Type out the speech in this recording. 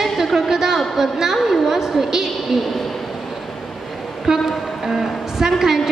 The crocodile, but now he wants to eat me. Sangkhai.